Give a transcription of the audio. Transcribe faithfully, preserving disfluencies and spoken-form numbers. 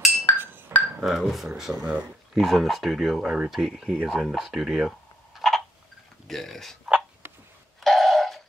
Alright, we'll figure something out. He's in the studio. I repeat, he is in the studio. Gas.